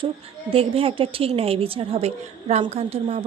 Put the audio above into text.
দেখবে একটা ঠিক ন্যায় বিচার হবে। রামকান্তর মা।